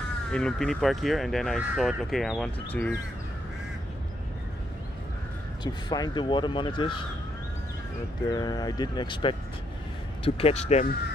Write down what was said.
in Lumpini Park here, and then I thought, okay, I wanted to find the water monitors, but I didn't expect to catch them